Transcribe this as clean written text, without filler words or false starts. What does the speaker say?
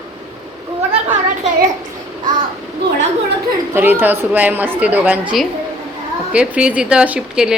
घोडा घोडा खेळ, घोडा घोडा खेळतो. तर इथं सुरू आहे मस्ती दोघांची. ओके, फ्रीज इथं शिफ्ट केले.